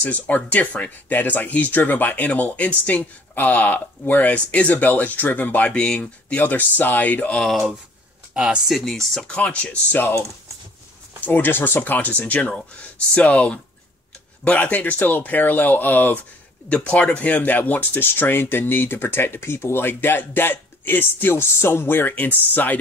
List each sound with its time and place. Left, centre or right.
0.0 s speech: left
5.7 s speech: centre
7.3 s speech: centre
9.3 s speech: centre
11.1 s speech: left